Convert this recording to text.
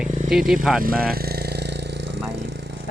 ที่ผ่านมา ไม่